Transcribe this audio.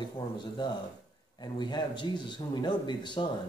Form as a dove, and we have Jesus, whom we know to be the Son.